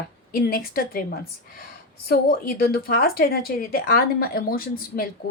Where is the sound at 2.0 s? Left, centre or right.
Left.